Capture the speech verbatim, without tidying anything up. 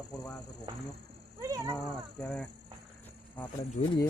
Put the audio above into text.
ફોડવા છે રોહણીઓ. અને અત્યારે આપણે જોઈ લઈએ.